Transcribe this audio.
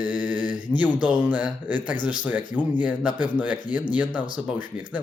Nieudolne, tak zresztą jak i u mnie, na pewno jak jedna osoba uśmiechnęła.